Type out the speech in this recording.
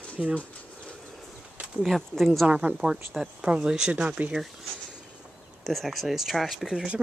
You know, we have things on our front porch that probably should not be here. This actually is trash because for some